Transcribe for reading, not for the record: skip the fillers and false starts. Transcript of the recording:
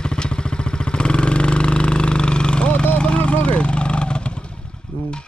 Oh, todos son alforjes. No.